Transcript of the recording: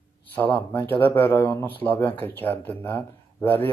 Salam, mən Gədəbəy rayonunun Slavyanka kəndindən Vəliyev.